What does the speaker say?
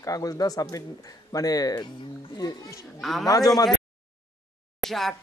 কাগজটা সাবমিট মানে না জমা।